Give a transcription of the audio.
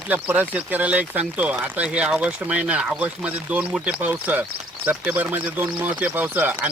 आपल्या परत शेतकऱ्याला एक सांगतो, आता हे ऑगस्ट महिना, ऑगस्टमध्ये दोन मोठे पाऊस, सप्टेंबरमध्ये दोन मोठे पाऊस आणि.